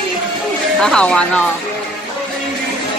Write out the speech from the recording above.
好好玩哦。